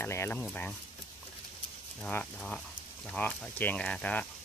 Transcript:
Lẹ lắm các bạn. Đó, đó, đó, chen ra đó.